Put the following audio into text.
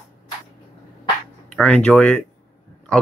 I enjoy it. I'll